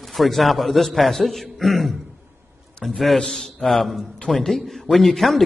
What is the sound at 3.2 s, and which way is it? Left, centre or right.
Speech, centre.